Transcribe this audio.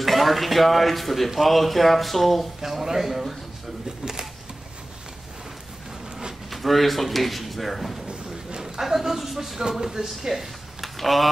Marking guides for the Apollo capsule. Kind of what I remember. Various locations there. I thought those were supposed to go with this kit.